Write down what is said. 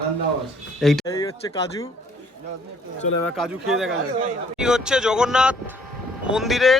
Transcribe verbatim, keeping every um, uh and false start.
এইটাই হচ্ছে কাজু। চলো এবার কাজু খেয়ে দেখা যাক। কি হচ্ছে জগন্নাথ মন্দিরে।